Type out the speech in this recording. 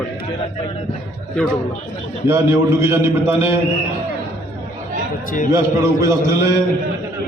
या निवडणुकीच्या निमित्ताने व्यासपीठावर उपस्थित असलेले.